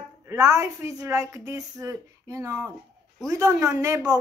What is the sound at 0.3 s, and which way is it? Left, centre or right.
A woman's voice, right.